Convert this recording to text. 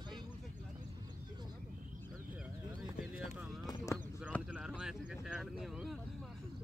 सही रूल से खिला रही है उसको, तुम खेलो ना तुम। करते यार, ये डेली का काम है, मैं खुद ग्राउंड चला रहा हूँ, ऐसे कैसे ऐड नहीं होगा।